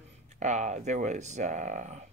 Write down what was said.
There was.